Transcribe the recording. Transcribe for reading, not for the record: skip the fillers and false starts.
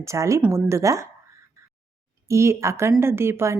ముందుగా ఈ అఖండ దీపాన్ని.